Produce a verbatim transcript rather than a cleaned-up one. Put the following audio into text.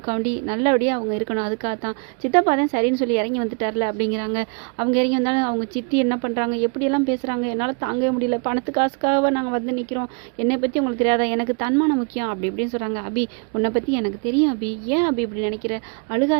காண்டி நல்லபடியாக அவங்க இருக்கணும், அதுக்காக தான் சித்தப்பா தான் சரின்னு சொல்லி இறங்கி வந்துட்டார்ல அப்படிங்கிறாங்க. அவங்க இறங்கி வந்தாலும் அவங்க சித்தி என்ன பண்ணுறாங்க, எப்படியெல்லாம் பேசுகிறாங்க, என்னால் தாங்கவே முடியல, பணத்து காசுக்காக நாங்கள் வந்து நிற்கிறோம், என்னை பற்றி உங்களுக்கு தெரியாதா, எனக்கு தன்மானம் முக்கியம் அப்படி இப்படின்னு சொல்கிறாங்க. அபி உன்னை பற்றி எனக்கு தெரியும் அபி, ஏன் அபி இப்படி நினைக்கிற, அழுகா.